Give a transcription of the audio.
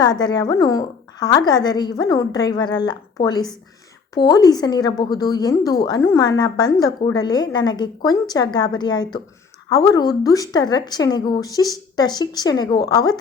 ಹಾಗಾದರೆ ಇವನು ಡ್ರೈವರಲ್ಲ, ಪೊಲೀಸನಿರಬಹುದು ಎಂದು ಅನುಮಾನ ಬಂದ ಕೂಡಲೇ ನನಗೆ ಕೊಂಚ ಗಾಬರಿಯಾಯಿತು. ಅವರು ದುಷ್ಟ ರಕ್ಷಣೆಗೂ ಶಿಷ್ಟ ಶಿಕ್ಷಣೆಗೂ.